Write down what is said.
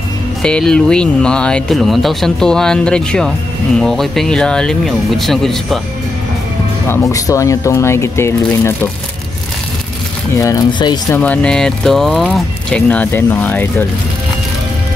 Tailwind mga idol, 1,200 siya. Okay pa yung ilalim nyo, goods na goods pa. Baka magustuhan nyo tong Nike Tailwind na to. Yan, ang size naman nito, check natin mga idol.